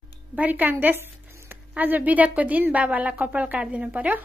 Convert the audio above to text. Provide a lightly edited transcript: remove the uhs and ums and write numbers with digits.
バリカンです। आज बिदाको दिन, बाबालाई कपाल काटिदिनु पर्यो।